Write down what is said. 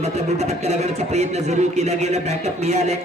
मात्र मोठा फटका लागवण्याचा प्रयत्न जरूर केला गेला, बॅकअप मिळाले.